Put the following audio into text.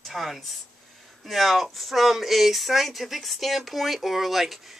Tons. Now, from a scientific standpoint, or like